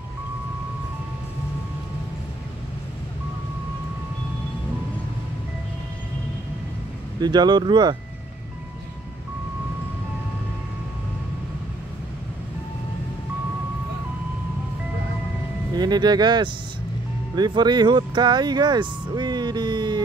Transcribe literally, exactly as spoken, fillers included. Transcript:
Di jalur dua. Ini dia guys, livery H U T K I guys. Wih, di.